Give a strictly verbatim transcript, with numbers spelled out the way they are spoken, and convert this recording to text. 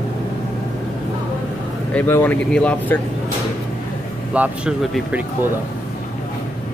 Anybody want to get me a lobster? Lobsters would be pretty cool though.